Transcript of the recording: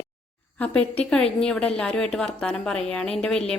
അപ്പോൾ എത്തിക്കഴിഞ്ഞ് ഇവിടെ എല്ലാവരുമായിട്ട് വർത്തമാനം പറയുകയാണ്. എന്റെ വലിയ.